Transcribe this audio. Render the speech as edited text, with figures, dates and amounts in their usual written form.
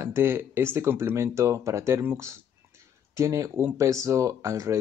De este complemento para Termux tiene un peso